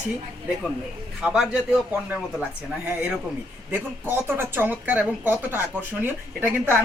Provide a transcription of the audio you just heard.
দেখুন, খাবার জাতীয় পণ্যের মতো লাগছে না? হ্যাঁ, এরকমই। দেখুন কতটা চমৎকার এবং কতটা আকর্ষণীয়। এটা কিন্তু আমি।